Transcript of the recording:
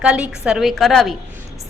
તાત્કાલિક સર્વે કરાવી.